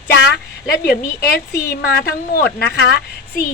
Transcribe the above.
จ๊ะ และเดี๋ยวมี FC มาทั้งหมดนะคะ